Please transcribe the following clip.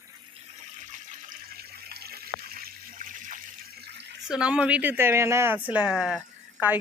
So நம்ம வீட்டுக்கு தேவையான சில காய்கறி.